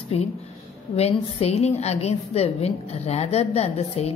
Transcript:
Speed when sailing against the wind rather than the sailing.